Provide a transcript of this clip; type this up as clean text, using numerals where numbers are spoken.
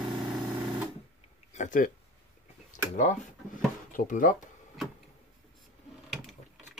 That's it. Turn it off. Let's open it up.